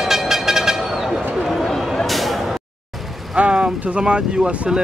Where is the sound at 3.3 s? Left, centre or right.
Right.